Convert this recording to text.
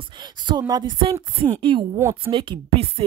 So na the same thing he want make e be say.